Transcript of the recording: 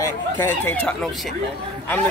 Man. Can't talk no shit, man. I'm the